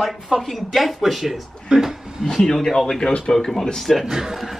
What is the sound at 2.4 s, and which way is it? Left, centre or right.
Speech, centre.